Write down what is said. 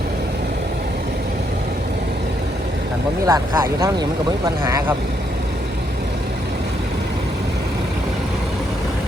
คันบ่มีร้านค้าอยู่ทางนี้มันก็บ่มีปัญหาครับ